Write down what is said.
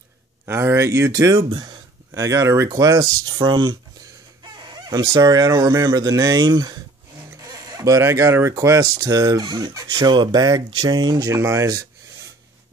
Alright, YouTube, I got a request from, I'm sorry I don't remember the name, but I got a request to show a bag change in my